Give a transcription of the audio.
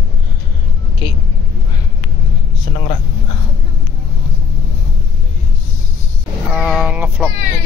Ki, seneng ra? Ngevlog.